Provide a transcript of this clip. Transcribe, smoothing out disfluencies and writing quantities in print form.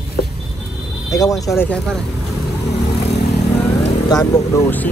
Đây các bạn cho đây cho em phát này. Đấy, toàn bộ đồ.